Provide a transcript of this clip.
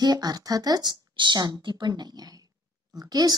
अर्थातच शांती पण नाही आहे. ओके.